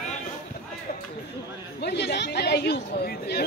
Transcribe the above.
Moi, j'ai fait.